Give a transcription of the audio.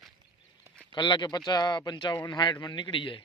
કલાકે 50, 55, 60 મણ નીકળી જાય.